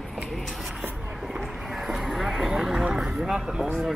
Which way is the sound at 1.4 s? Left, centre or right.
Centre.